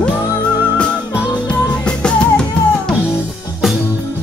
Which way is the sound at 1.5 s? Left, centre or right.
Centre.